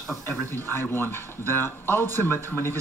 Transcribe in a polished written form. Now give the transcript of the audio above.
Of everything I want, the ultimate manifestation.